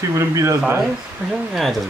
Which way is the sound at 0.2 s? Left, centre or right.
Right.